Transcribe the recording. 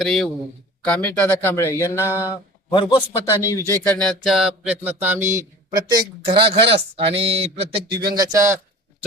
येऊन कामेशदादा कांबळे यांना भरघोस मताने विजय करण्याच्या प्रयत्नात आम्ही प्रत्येक घराघरास आणि प्रत्येक दिव्यांगाच्या.